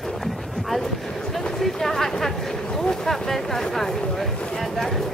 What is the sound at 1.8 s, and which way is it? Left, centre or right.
Speech, centre.